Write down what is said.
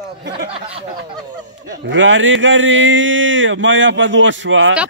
Гори, гори, моя подошва.